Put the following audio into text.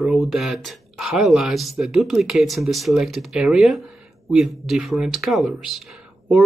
That highlights the duplicates in the selected area with different colors. Or